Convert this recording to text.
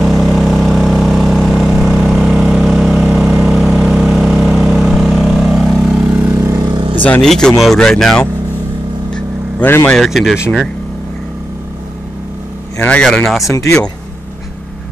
Is on eco mode right now, running my air conditioner, and I got an awesome deal.